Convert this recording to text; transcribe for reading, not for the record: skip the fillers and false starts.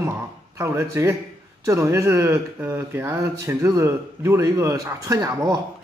妈，他说的这东西是给俺亲侄子留了一个啥传家宝。